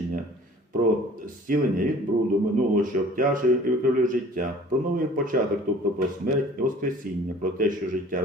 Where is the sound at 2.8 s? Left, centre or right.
Right.